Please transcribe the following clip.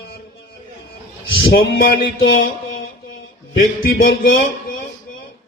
সম্মানিত ব্যক্তিবর্গ।